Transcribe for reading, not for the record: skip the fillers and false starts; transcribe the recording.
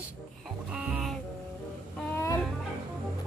L M.